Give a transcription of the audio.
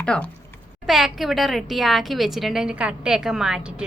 കേട്ടോ. പാക്ക് ഇവിടെ റെഡിയാക്കി വെച്ചിട്ടുണ്ട്. അതിന്റെ കട്ടയൊക്കെ മാറ്റിയിട്ടുണ്ട്.